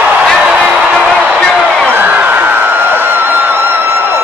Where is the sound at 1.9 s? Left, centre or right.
Right.